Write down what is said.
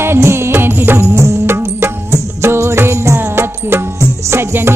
ने दिल नूं जोर ला के सजन।